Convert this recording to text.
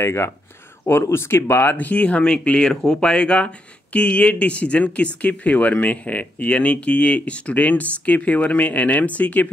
और उसके बाद ही हमें क्लियर हो पाएगा कि ये डिसीजन किसके फेवर में है, यानी कि ये स्टूडेंट्स के फेवर में, एनएमसी के।